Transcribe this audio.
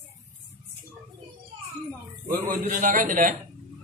ওই দূরে লাগাই দিলে।